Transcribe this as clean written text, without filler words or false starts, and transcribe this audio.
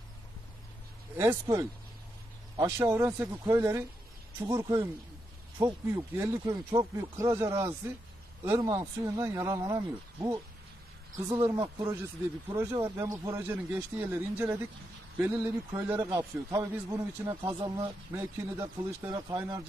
Esköy, Aşağı Öğrenseki köyleri Çukurköy'ün çok büyük, Yerliköy'ün çok büyük kıraç arazisi ırmağın suyundan yararlanamıyor. Bu Kızılırmak projesi diye bir proje var. Ben bu projenin geçtiği yerleri inceledik. Belirli bir köyleri kapsıyor. Tabii biz bunun içine Kazanlı, Mevkini'de, Kılıçdere, Kaynarca,